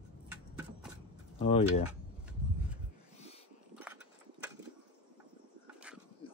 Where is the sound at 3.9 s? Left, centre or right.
Centre.